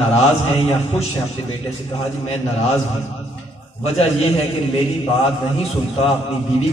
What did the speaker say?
नाराज़ हैं या खुश हैं अपने बेटे से? कहा जी मैं नाराज़ हूँ, वजह यह है कि मेरी बात नहीं सुनता, अपनी बीवी।